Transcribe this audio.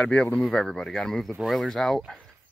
Gotta be able to move everybody. Gotta move the broilers out.